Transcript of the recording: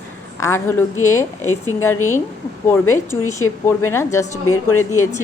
আর হলো গিয়ে এই ফিঙ্গার রিং পরবে, চুড়ি শেপ পরবে না, জাস্ট বের করে দিয়েছি।